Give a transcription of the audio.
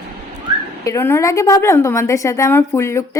বেরোনোর আগে ভাবলাম তোমাদের সাথে আমার ফুল লুকটা।